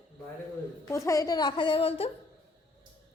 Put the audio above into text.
কোথায় এটা রাখা যায় বলতো?